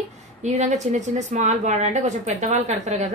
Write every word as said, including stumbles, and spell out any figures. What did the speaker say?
ఈ విధంగా చిన్న చిన్న స్మాల్ బార్డర్, అంటే కొంచెం పెద్దవాళ్ళు కడతారు కదా.